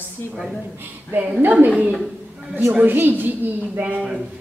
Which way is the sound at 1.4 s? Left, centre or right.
Right.